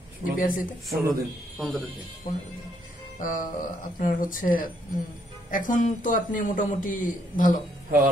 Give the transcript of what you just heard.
ডিপিআরসিতে? 16 দিন। 15 দিন। 15 দিন। আপনার হচ্ছে এখন তো আপনি মোটামুটি ভালো। হ্যাঁ।